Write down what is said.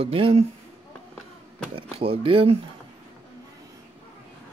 Plugged in. Get that plugged in.